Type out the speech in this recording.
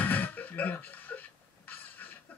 急に。